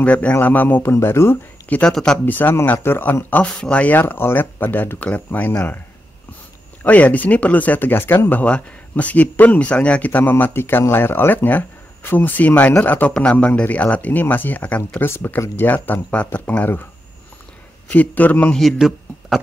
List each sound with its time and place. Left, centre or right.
0.0 s speech: centre
1.7 s speech: centre
2.2 s speech: left
6.8 s speech: centre
17.9 s speech: left
18.5 s speech: centre